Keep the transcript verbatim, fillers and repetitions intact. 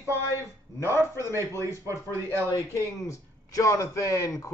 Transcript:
Five, not for the Maple Leafs, but for the L A Kings, Jonathan